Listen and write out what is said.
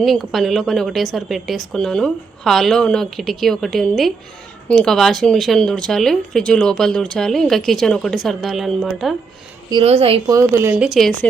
ఇంకా పనిలో పని ఒకటేసారి పెట్టేసుకున్నాను. హాల్లో ఉన్న కిటికీ ఒకటి ఉంది, ఇంకా వాషింగ్ మిషన్ తుడచాలి, ఫ్రిడ్జ్ లోపల తుడచాలి, ఇంకా కిచెన్ ఒకటి సర్దాలి అనమాట. ఈరోజు అయిపోదులేండి చేసి.